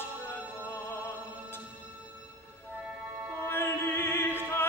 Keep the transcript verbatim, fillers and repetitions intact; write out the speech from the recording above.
Genannt. Bei Licht.